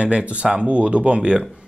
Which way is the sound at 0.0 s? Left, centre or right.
Right.